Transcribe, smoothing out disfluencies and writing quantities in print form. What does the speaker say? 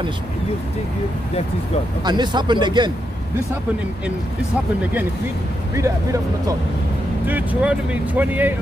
Punishment. You think that is God. Okay. And this happened again. This happened again. If we read it from the top. Deuteronomy 28.